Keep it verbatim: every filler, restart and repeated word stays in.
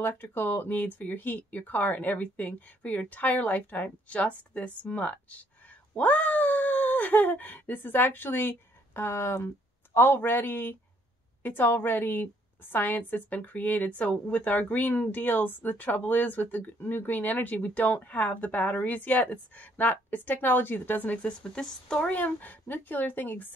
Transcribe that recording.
Electrical needs, for your heat, your car, and everything for your entire lifetime, just this much. What? This is actually um, already, it's already science that's been created. So with our green deals, the trouble is with the new green energy, we don't have the batteries yet. It's not, it's technology that doesn't exist, but this thorium nuclear thing exists.